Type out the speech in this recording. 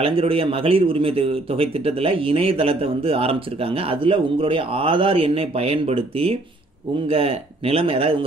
கலைஞருடைய மகளிர் உரிமை தொகை திட்டத்தில் இணையதளத்தை வந்து ஆரம்பிச்சிருக்காங்க. அதில் உங்களுடைய ஆதார் எண்ணை பயன்படுத்தி உங்கள் நிலைமை, அதாவது உங்கள்